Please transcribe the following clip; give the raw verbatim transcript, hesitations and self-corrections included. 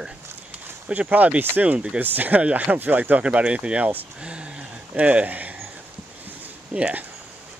Which will probably be soon because I don't feel like talking about anything else. Uh, yeah.